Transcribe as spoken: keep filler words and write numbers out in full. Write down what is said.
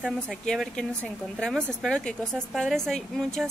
Estamos aquí a ver qué nos encontramos. Espero que cosas padres. Hay muchas.